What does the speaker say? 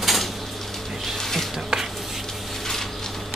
A ver, esto acá.